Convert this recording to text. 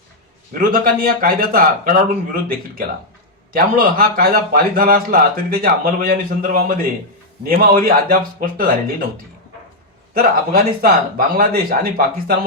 विरोधकांनी या कायद्याचा कडाडून विरोध देखील केला. त्यामुळं हा कायदा पारित झाला असला तरी त्याच्या अंमलबजावणी संदर्भामध्ये नियमावली अद्याप स्पष्ट झालेली नव्हती. तर अफगाणिस्तान, बांगलादेश आणि पाकिस्तान.